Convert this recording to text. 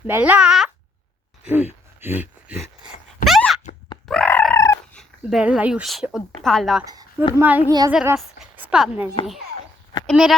Bella! Bella! Bella już się odpala. Normalnie ja zaraz spadnę z niej.